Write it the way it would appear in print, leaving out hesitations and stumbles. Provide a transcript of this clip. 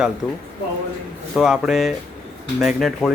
ચાલતું, તો આપણે મેગ્નેટ ખોલી.